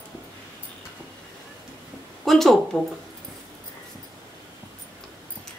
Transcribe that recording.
కొంచెం ఉప్పు.